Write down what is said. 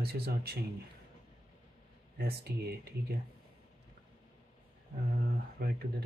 Voices are change STA, ठीक है। Right to the.